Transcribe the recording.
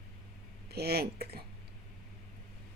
Piękny.